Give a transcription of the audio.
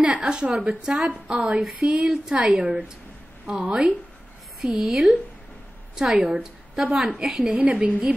أنا أشعر بالتعب، I feel tired. I feel tired. طبعا إحنا هنا بنجيب.